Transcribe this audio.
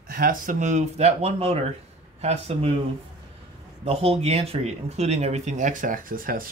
Has to move, that one motor has to move the whole gantry, including everything X-axis has.